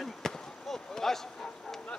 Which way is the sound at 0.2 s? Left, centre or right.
Centre.